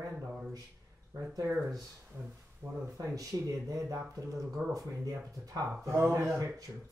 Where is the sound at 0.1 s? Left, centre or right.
Centre.